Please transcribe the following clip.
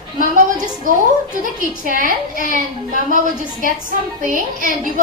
Mama will just go to the kitchen and Mama will just get something and you will